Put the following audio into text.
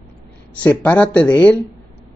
Sepárate de él.